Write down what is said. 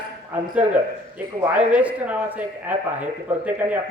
अंतर्गत एक Y waste नावाचं एक ॲप आहे, ते प्रत्येकाने.